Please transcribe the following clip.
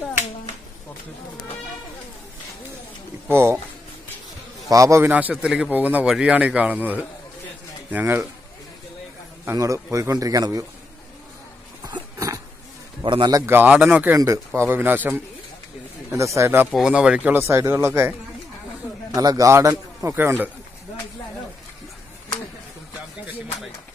ഇപ്പോ പാപവിനാശത്തിലേക്ക് പോകുന്ന വഴിയാണ് ഈ കാണുന്നത്. ഞങ്ങൾ അങ്ങോട്ട് പോയിക്കൊണ്ടിരിക്കുകയാണ്. അവിടെ നല്ല ഗാർഡനൊക്കെ ഉണ്ട്. പാപവിനാശം എന്റെ സൈഡ്, ആ പോകുന്ന വഴിക്കുള്ള സൈഡുകളിലൊക്കെ നല്ല ഗാർഡൻ ഒക്കെ ഉണ്ട്.